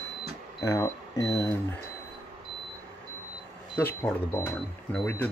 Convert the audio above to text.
Out in this part of the barn. You know, we did